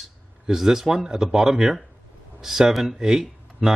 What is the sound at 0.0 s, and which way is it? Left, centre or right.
A man's voice, centre.